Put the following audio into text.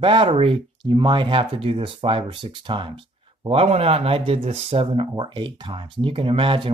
Battery, you might have to do this 5 or 6 times. Well, I went out and I did this 7 or 8 times, and you can imagine.